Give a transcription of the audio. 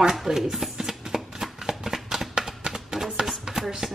More, please. What is this person?